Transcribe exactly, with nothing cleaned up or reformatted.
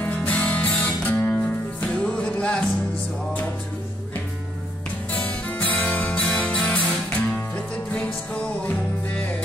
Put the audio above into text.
They flew the glasses all to the rim. Let the drinks go.